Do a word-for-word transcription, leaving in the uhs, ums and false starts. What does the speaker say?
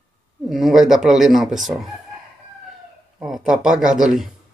Não vai dar pra ler não, pessoal. Ó, tá apagado ali.